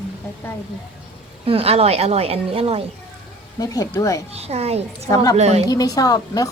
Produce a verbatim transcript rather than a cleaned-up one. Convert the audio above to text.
ใกล้ๆดิ อืมอร่อย อร่อย อันนี้อร่อย ไม่เผ็ดด้วย ใช่ชอบ สำหรับ เลย คนที่ไม่ชอบไม่